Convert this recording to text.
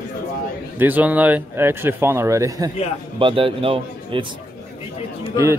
This one I actually found already. Yeah. But that, you know, it's.